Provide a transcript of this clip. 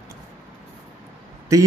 3।